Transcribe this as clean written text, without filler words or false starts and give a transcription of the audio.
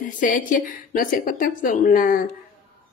Nó sẽ có tác dụng là.